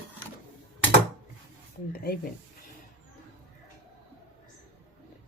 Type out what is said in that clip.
అయిపోయింది.